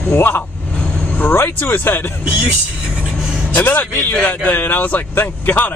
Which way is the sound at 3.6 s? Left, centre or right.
Left.